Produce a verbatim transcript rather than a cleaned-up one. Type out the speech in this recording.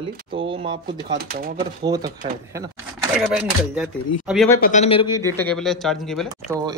तो मैं आपको दिखा देता हूँ अगर हो तो खैर है ना, अरे भाई निकल जाए तेरी। अब ये भाई पता नहीं मेरे को ये डेटा केबल है, चार्जिंग केबल है, तो।